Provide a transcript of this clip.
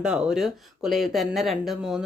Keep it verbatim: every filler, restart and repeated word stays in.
ഒരു കുലയിൽ തന്നെ രണ്ട് മൂന്ന്.